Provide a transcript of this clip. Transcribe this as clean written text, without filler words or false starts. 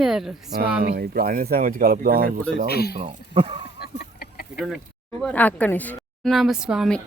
స్వామి. ఇప్పుడు ఆంజనేయ స్వామి వచ్చి కలుపుదాం అని చూస్తున్నాం. అక్కడి నామస్వామి.